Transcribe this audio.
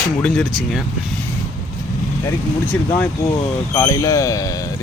முடிஞ்சிருச்சுங்க. இறக்கி முடிச்சிட்டு தான் இப்போது காலையில்.